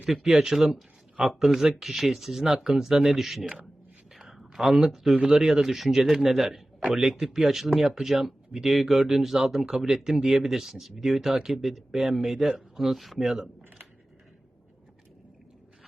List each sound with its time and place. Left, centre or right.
0.3 s a man's voice: centre
4.1 s a sound: centre
5.2 s a man's voice: centre